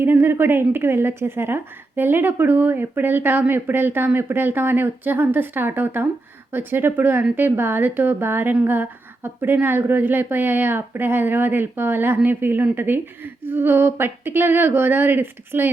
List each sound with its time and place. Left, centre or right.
0.0 s a woman's voice: right